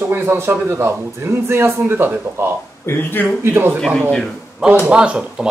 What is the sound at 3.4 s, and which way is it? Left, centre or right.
Speech, right.